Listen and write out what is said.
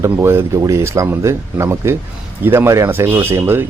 போதிக்கக்கூடிய இஸ்லாம் வந்து நமக்கு இதை மாதிரியான செயல்கள் செய்யும்போது.